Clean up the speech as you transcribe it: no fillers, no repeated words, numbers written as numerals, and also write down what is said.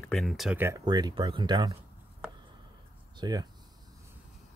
Bin to get really broken down. So yeah.